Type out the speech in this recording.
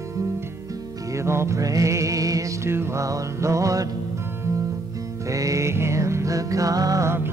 Give all praise to our Lord, pay him the compliment.